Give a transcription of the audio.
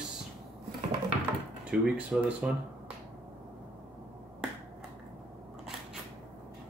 2 weeks for this one.